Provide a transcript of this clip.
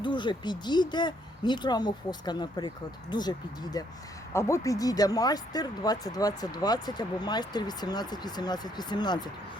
Дуже підійде нітроамофоска, наприклад, дуже підійде. Або підійде майстер 20-20-20, або майстер 18-18-18.